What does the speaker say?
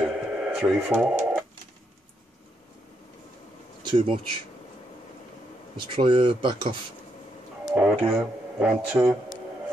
3, 4. Too much. Let's try a back off. Audio 1, 2.